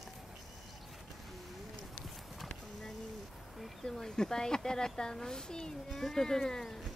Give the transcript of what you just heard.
こんなにいつもいっぱいいたら楽しいね。